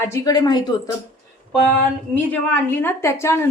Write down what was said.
आजीकडे माहीत होतं, पण मी जेव्हा आणली ना त्याच्यानंतर.